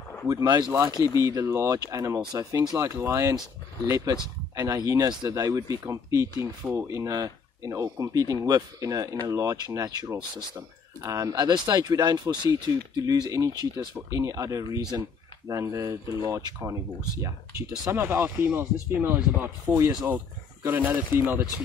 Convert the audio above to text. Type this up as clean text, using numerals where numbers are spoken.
would most likely be the large animals. So things like lions, leopards and hyenas that they would be competing for or competing with in a large natural system. At this stage, we don't foresee to lose any cheetahs for any other reason than the large carnivores. Yeah, cheetahs. Some of our females, this female is about 4 years old. We've got another female that's